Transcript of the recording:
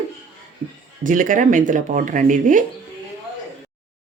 జీలకర్ర మెంతుల పౌడర్ అండి ఇది.